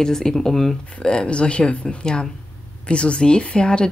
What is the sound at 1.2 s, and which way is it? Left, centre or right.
Speech, left.